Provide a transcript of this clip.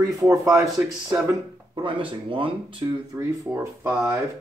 3, 4, 5, 6, 7. What am I missing? 1, 2, 3, 4, 5.